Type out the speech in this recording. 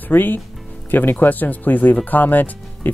3. If you have any questions, please leave a comment. If